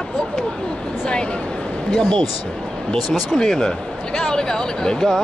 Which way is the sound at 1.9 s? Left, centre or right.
Centre.